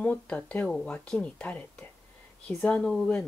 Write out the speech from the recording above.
もった手を脇に垂れて、膝の上。